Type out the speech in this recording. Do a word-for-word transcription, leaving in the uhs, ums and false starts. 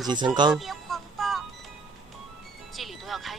几层钢。别狂暴。这里都要开。